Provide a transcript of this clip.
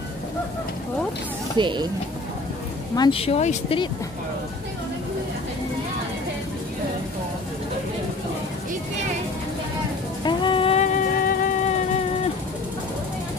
Oopsie. Manshoy Street. Ah.